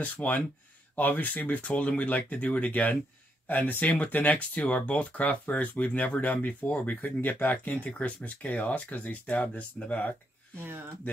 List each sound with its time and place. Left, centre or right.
0.0 s speech: left